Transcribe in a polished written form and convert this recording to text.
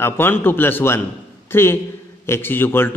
Upon 2 plus 1, 3. X is equal to.